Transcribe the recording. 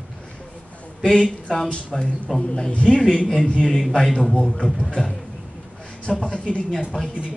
Faith comes from by hearing and hearing by the word of God. Sa pakikinig niya, pakikinig.